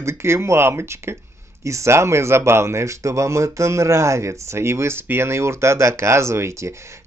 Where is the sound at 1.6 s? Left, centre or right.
Right.